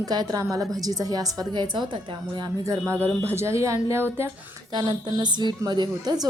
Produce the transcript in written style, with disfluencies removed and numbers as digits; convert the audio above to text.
काय तर आम्हाला भजीचाही आस्वाद घ्यायचा होता, त्यामुळे आम्ही गरमागरम भज्याही आणल्या होत्या. त्यानंतर स्वीटमध्ये होतं.